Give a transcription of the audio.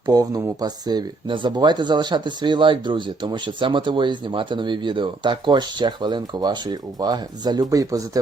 Повному пасиві. Не забувайте залишати свій лайк, друзі, тому що це мотивує знімати нові відео. Також ще хвилинку вашої уваги. За любий позитив.